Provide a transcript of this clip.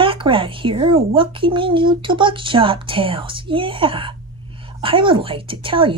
Packrat here, welcoming you to Bookshop Tales. Yeah, I would like to tell you